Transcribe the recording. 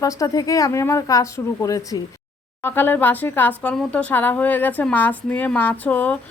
5টা থেকেই আমি আমার কাজ শুরু করেছি। সকালের বাসি কাজকর্ম তো সারা হয়ে গেছে, মাছ নিয়ে মাছও।